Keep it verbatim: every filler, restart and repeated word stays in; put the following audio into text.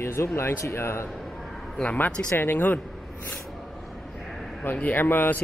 Giúp là anh chị làm mát chiếc xe nhanh hơn. Vâng, thì em xin.